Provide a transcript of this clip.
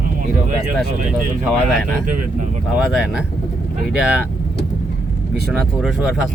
এরকম রাস্তা সচরাচর পাওয়া যায় না, পাওয়া যায় না। এইটা বিশ্বনাথ পৌরসভার 5।